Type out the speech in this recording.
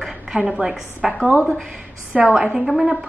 Kind of like speckled. So I think I'm gonna